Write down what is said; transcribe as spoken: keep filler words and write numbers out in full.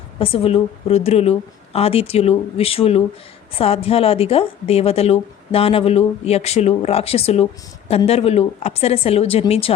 వసువులు, రుద్రులు, ఆదిత్యులు, విశ్వులు, సాధ్యాలాదిగా దేవతలు, దానవులు, యక్షులు, రాక్షసులు, గంధర్వులు, అప్సరసలు జన్మించారు.